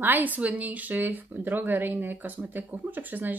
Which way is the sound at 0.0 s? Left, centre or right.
Right.